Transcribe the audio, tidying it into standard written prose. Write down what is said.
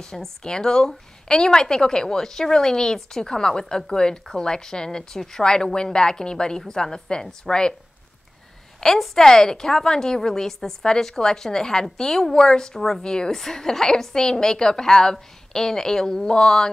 Scandal. And you might think, okay, well, she really needs to come out with a good collection to try to win back anybody who's on the fence, right? Instead, Kat Von D released this fetish collection that had the worst reviews that I have seen makeup have in a long